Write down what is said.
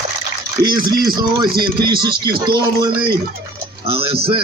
І, звісно, ось він трішечки втомлений, але все.